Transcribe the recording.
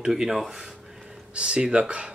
To see the